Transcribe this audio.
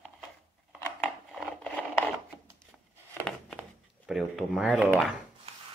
Pra eu tomar lá.